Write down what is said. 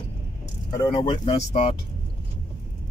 I don't know when it's gonna start.